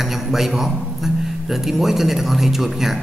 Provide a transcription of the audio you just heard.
ខ្ញុំ3ផងណា។រឿងទី1គឺអ្នកទាំងអស់គ្នាជួយផ្ញើ